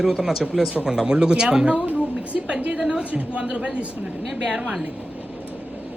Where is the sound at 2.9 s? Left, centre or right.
Right.